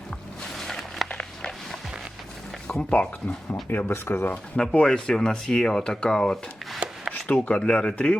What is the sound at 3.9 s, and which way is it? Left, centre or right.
Speech, left.